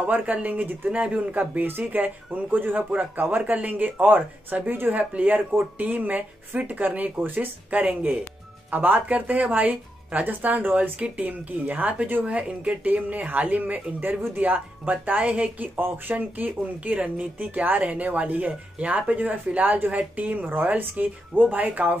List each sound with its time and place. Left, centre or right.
0.0 s speech: right
4.9 s speech: right
15.7 s speech: right
16.2 s speech: right